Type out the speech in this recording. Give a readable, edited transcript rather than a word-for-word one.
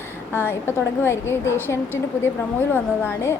ഇപ്പോൾ തുടങ്ങുമായിരിക്കും. ഇത് ഏഷ്യാനെറ്റിന്റെ പുതിയ പ്രൊമോയിൽ വന്നതാണ്.